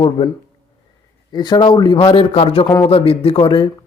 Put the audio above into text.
করবেন। এছাড়াও লিভারের কার্যক্ষমতা বৃদ্ধি করে।